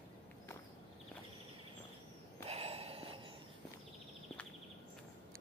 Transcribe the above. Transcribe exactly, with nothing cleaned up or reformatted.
(no speech)